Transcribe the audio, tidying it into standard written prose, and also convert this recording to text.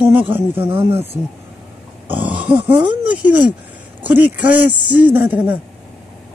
トナカイみたいなあんなやつを、あんなひどい繰り返し、なんていうかな。